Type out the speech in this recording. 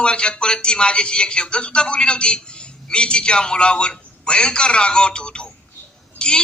वर्षात परत ती माझ्याशी एक शब्द सुद्धा बोलली नव्हती. मी तिच्या मुलावर भयंकर रागावत होतो. ती.